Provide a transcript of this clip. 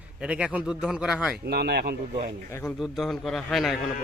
এটাকে এখন দুধ দহন করা হয়? না না, এখন দুধ হয়নি। এখন দুধ দহন করা হয় না এখনো।